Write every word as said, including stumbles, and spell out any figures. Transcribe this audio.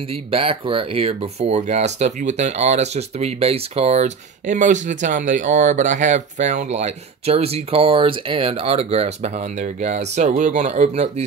The back right here before, guys. Stuff you would think, oh, that's just three base cards, and most of the time they are, but I have found like jersey cards and autographs behind there, guys. So we're going to open up these.